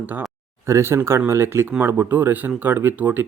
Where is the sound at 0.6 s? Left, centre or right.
Right.